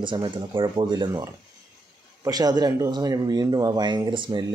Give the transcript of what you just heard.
സമയത്താണ് കുഴപ്പമൊന്നുമില്ലെന്ന് പറഞ്ഞു. പക്ഷേ അത് 2 ദിവസം കഴിഞ്ഞപ്പോൾ വീണ്ടും ആ ഭയങ്കര സ്മെല്ല്.